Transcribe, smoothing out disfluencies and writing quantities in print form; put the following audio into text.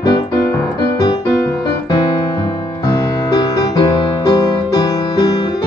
(no speech)